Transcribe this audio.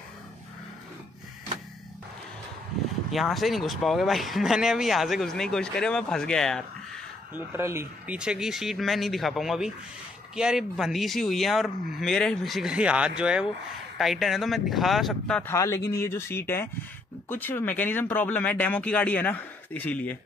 यहाँ से नहीं घुस पाओगे भाई। मैंने अभी यहाँ से घुसने की कोशिश करी, मैं फंस गया यार लिटरली। पीछे की सीट मैं नहीं दिखा पाऊँगा अभी कि यार ये बंधी सी हुई है और मेरे बेसिकली हाथ जो है वो टाइटन है, तो मैं दिखा सकता था, लेकिन ये जो सीट है कुछ मैकेनिज्म प्रॉब्लम है, डेमो की गाड़ी है ना, इसीलिए।